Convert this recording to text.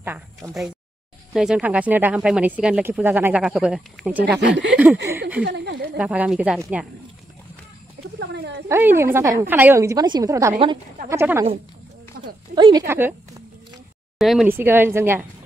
दा ओमफ्राय नै जों थांगासिनो दा, ओमफ्राय मोनहैसिगोन लोखि फुजा जानाय जायगाखौबो। नैथिं राभा गामि गोजा आरोखिनिया। ओइ नै मोजांथार खानाय, ओं बिदि बानायसैमोनथ' दाबो बानाय, खाथियाव थानांगौमोन। ओइ मेथखाखौ नै मोनहैसिगोन जोंनिया।